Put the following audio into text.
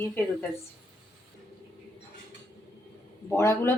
নিয়ে ফেরত আসছি। বড়াগুলো।